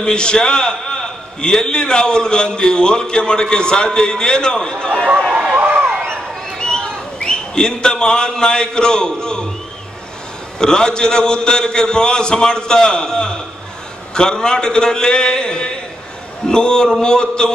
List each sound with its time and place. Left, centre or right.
0.0 s a man's voice: left
5.6 s a sound: right
6.6 s a man's voice: centre
10.6 s a man's voice: centre